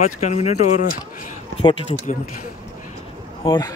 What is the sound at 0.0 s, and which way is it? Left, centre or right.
Speech, left.